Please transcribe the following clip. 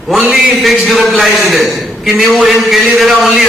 Only fixed replies ಇದೆ ಕಿ ನೀವು ಏನ್ ಕೇಳಿದಿರ ಓನ್ಲಿ.